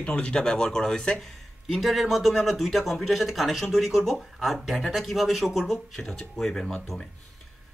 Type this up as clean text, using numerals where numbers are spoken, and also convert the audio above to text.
টেকনোলজিটা ব্যবহার করা হয়েছে। ইন্টারনেটের মাধ্যমে আমরা দুইটা কম্পিউটারের সাথে কানেকশন তৈরি করব, আর ডেটাটা কিভাবে শো করব সেটা হচ্ছে ওয়েবের মাধ্যমে।